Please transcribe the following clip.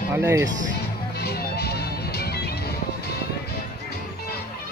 Alis.